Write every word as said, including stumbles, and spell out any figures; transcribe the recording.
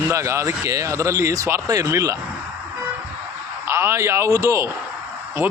ಅಂದಾಗ ಅದಕ್ಕೆ ಅದರಲ್ಲಿ ಸ್ವಾರ್ಥ ಇರಲಿಲ್ಲ. ಆ ಯಾವುದೋ.